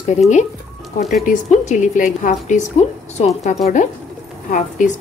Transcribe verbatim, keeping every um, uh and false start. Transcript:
करेंगे। Quarter teaspoon chilli flake, half teaspoon सौंफ का powder, half teaspoon.